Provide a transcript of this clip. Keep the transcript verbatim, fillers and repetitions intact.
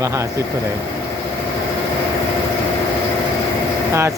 ว่าห้าสิบเท่าใด ห้า